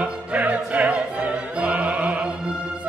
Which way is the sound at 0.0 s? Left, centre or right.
Right.